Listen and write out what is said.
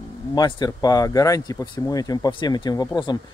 Мастер по гарантии, по всем этим вопросам.